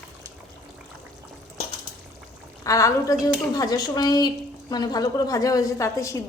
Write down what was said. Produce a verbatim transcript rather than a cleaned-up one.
আর আলুটা যেহেতু ভাজার সময় মানে ভালো করে ভাজা হয়েছে, তাতে সিদ্ধ।